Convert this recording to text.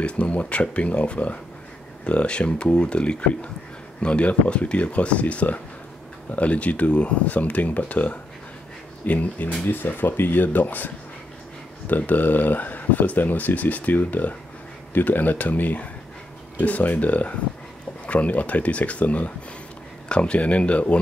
There's no more trapping of the shampoo, the liquid. Now the other possibility, of course, is allergy to something, but in these floppy ear dogs, the first diagnosis is still due to anatomy. That's why the chronic otitis externa comes in, and then the owner.